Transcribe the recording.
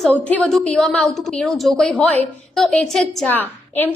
સૌથી વધુ પીવામાં આવતું પીણું જો કોઈ હોય તો એ છે ચા. એમ.